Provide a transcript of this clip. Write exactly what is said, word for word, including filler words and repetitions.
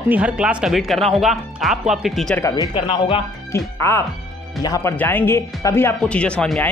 अपनी हर क्लास का वेट करना होगा, आपको आपके टीचर का वेट करना होगा कि आप यहां पर जाएंगे तभी आपको चीजें समझ में आएंगी।